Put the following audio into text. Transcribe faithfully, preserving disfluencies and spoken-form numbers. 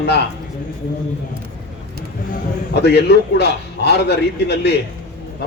ಅದು ಎಲ್ಲೂ ಕೂಡ ಹಾರದ ರೀತಿನಲ್ಲಿ.